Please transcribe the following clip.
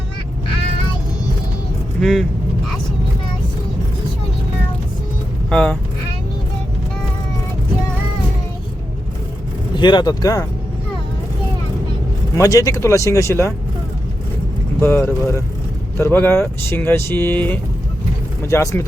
आई, अश्विनी मावशी, ईश्वरी मावशी आणि जय. हे राहतात का? हो, ते राहतात. मजा येते का तुला शिंगाशीला? बरं बरं. तर बघा, शिंगाशी म्हणजे अस्मिता.